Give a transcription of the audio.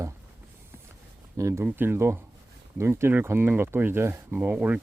이 눈길을 걷는 것도 이제 뭐 올.